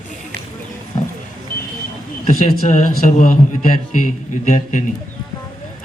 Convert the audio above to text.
तसेच सर्व विद्यार्थी विद्यार्थिनी.